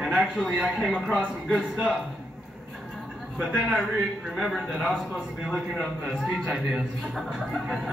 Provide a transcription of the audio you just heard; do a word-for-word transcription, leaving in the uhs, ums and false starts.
And actually, I came across some good stuff. But then I re- remembered that I was supposed to be looking up uh, speech ideas.